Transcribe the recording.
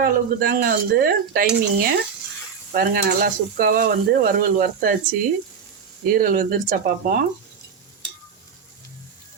அளவுக்கு தாங்க வந்து டைமிங்கு. பாருங்கள், நல்லா சுக்காவாக வந்து வறுவல் வறுத்தாச்சு. ஈரல் வந்துருச்சா பார்ப்போம்.